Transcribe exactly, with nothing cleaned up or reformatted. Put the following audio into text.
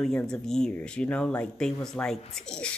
Millions of years, you know, like they was like, Tisha.